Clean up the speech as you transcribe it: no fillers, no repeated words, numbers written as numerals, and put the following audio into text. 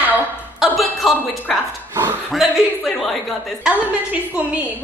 Now, a book called Witchcraft. Let me explain why I got this. Elementary school me.